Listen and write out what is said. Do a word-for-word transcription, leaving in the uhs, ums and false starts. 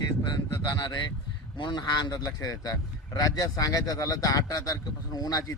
पर्यंत जाणार आहे, म्हणून हा अंदाज लक्षात घ्यायचा. राज्यात सांगायचं झालं तर अठरा तारखेपासून उन्हाची.